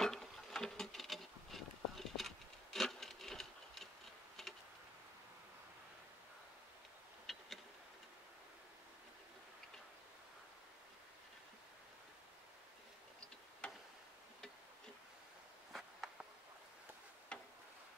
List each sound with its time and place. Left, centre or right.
0.0 s insect: centre
7.2 s a sound: centre
13.6 s tick-tock: centre
17.3 s tick-tock: centre